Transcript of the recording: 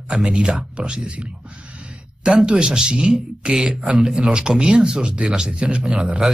Amenidad, por así decirlo. Tanto es así que en los comienzos de la sección española de Radio